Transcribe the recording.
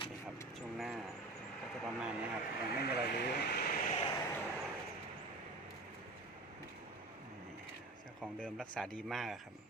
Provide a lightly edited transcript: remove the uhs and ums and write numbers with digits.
นี่ครับช่วงหน้าก็จะประมาณนี้ครับยังไม่มีรอยริ้ว เจ้าของเดิมรักษาดีมากครับ